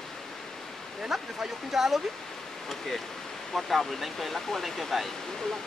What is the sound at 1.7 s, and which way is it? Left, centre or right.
Speech, centre.